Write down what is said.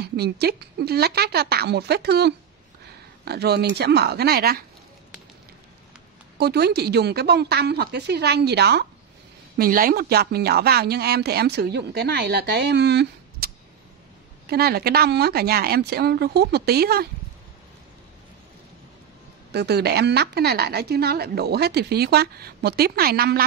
Mình chích lách cách ra tạo một vết thương. Rồi mình sẽ mở cái này ra. Cô chú anh chị dùng cái bông tăm hoặc cái xi ranh gì đó, mình lấy một giọt mình nhỏ vào. Nhưng em thì em sử dụng cái này là cái này là cái đong á cả nhà, em sẽ hút một tí thôi. Từ từ để em nắp cái này lại đã, chứ nó lại đổ hết thì phí quá. Một tiếp này 55.